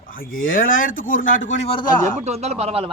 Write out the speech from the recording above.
7000த்துக்கு ஒரு நாட்டுக்கோழி வருதா? அது எம்பிட்டு வந்தாலும் பரவாயில்ல.